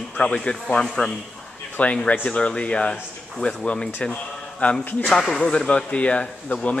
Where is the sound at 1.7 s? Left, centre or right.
Left.